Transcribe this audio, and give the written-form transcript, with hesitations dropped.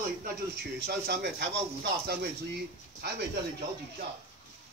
那就是雪山山脉，台湾五大山脉之一，台北在你脚底下。